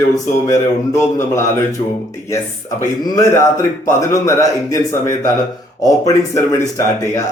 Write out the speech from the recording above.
ഉത്സവം വേറെ ഉണ്ടോ എന്ന് നമ്മൾ ആലോചിച്ചു പോകും. യെസ്, അപ്പൊ ഇന്ന് രാത്രി 11:30 ഇന്ത്യൻ സമയത്താണ് opening ceremony start ചെയ്യുക.